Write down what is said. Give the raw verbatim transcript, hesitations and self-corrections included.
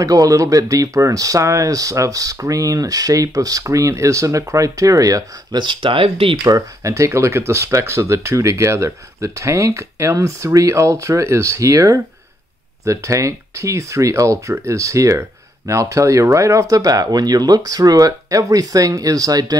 Go a little bit deeper, and size of screen, shape of screen isn't a criteria. Let's dive deeper and take a look at the specs of the two together. The Tank M three Ultra is here. The Tank T three Ultra is here. Now I'll tell you right off the bat, when you look through it, everything is identical.